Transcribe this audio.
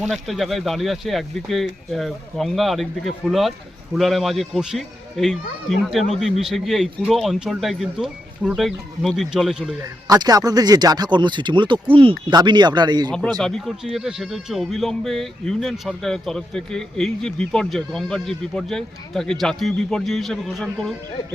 এমন একটা জায়গায় দাঁড়িয়ে আছে, একদিকে গঙ্গা, আরেকদিকে ফুলারের মাঝে কোশি, এই তিনটে নদী মিশে গিয়ে এই পুরো অঞ্চলটাই কিন্তু পুরোটাই নদীর জলে চলে যাবে। আজকে আপনাদের যে জাঠা কর্মসূচি, মূলত কোন দাবি নিয়ে আপনারা এই আমরা দাবি করছি যেটা, সেটা হচ্ছে অবিলম্বে ইউনিয়ন সরকারের তরফ থেকে এই যে বিপর্যয়, গঙ্গার যে বিপর্যয়, তাকে জাতীয় বিপর্যয় হিসেবে ঘোষণা করুক।